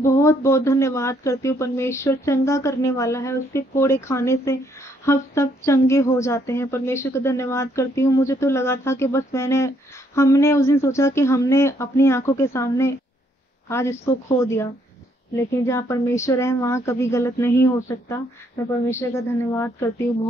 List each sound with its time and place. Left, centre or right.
0.0 s speech: centre